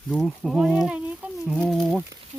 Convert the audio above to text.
ดูโอ้โห โอ้ยอะไรนี้ก็มี โอ้โห